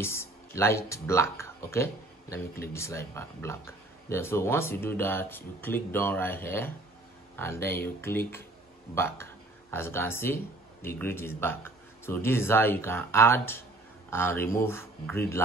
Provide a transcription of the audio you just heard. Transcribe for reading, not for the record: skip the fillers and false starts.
Light black. Okay, let me click this light black. Then so once you do that, you click down right here and then you click back. As you can see, the grid is back. So this is how you can add and remove grid line.